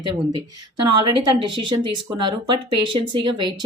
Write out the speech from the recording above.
ఉంది. తను ఆల్రెడీ తన డెసిషన్ తీసుకున్నారు, బట్ పేషెన్సీగా వెయిట్.